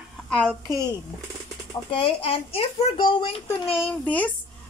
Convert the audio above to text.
Alkane. Okay, and if we're going to name this